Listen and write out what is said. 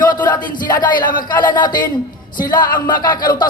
Binoto natin sila dahil ang akala natin sila ang makakalutas.